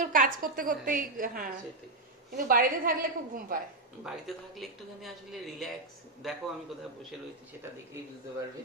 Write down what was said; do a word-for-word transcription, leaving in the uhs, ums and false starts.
কাজ করতে করতেই, হ্যাঁ, সেটাই। কিন্তু বাড়িতে থাকলে খুব ঘুম পায়। বাড়িতে থাকলে একটুখানি আসলে রিল্যাক্স। দেখো আমি কোথায় বসে রয়েছি, সেটা দেখলেই বুঝতে পারবে।